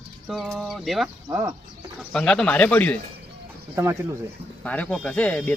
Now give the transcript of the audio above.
તો દેવા. હા. ભંગા તો મારે પડ્યું છે. તમારે કેટલું છે? મારે કોક હશે બે.